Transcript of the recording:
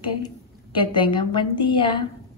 Okay. Que tengan buen día.